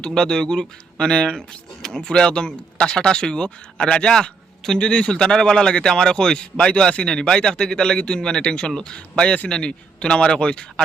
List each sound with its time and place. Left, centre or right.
0.0 s speech: centre